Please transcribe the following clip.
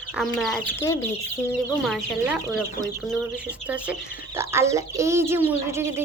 আমরা আজকে ভ্যাকসিন দেবো। মাশাআল্লাহ ওরা পরিপূর্ণভাবে সুস্থ আছে। তো আল্লাহ এই যে মুরগিটাকে।